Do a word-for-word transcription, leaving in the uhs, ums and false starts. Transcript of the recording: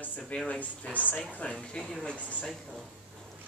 The bear likes to do cycling. Who here likes to cycle?